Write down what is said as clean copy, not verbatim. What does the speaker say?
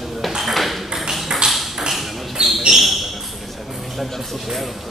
La noche no me.